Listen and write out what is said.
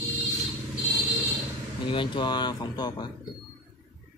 Hình như anh cho phóng to quá.